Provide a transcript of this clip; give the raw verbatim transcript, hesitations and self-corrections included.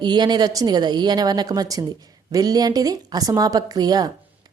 ఈ అనేది వచ్చింది కదా, ఈ అనే వర్ణకం వచ్చింది. వెళ్ళి అంటే ఇది అసమాపక్రియ.